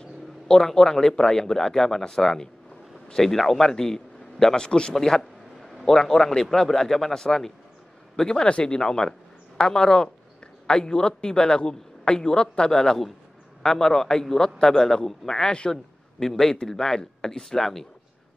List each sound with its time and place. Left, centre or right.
0.5 s a man's voice: centre